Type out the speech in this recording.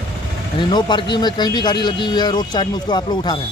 यानी no parking में कहीं भी गाड़ी लगी हुई है रोड साइड में, उसको आप लोग उठा रहे हैं।